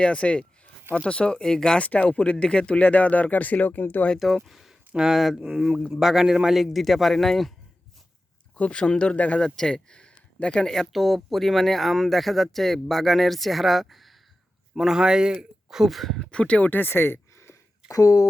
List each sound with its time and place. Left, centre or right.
0.0 s speech: left
2.0 s speech: left
4.2 s speech: centre
6.5 s speech: centre
8.5 s speech: left
9.1 s speech: left
9.4 s speech: centre
10.7 s speech: centre
14.8 s speech: centre
15.9 s speech: centre
16.2 s speech: left
16.6 s speech: left
16.9 s a sound: left